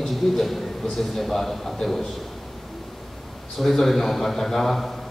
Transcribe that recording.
De vida que vocês levaram até hoje. それぞれの方が。